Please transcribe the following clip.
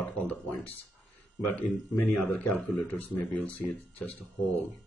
All the points. But in many other calculators, maybe you'll see it just a whole.